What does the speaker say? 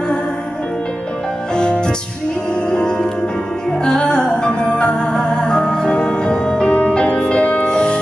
The tree of life.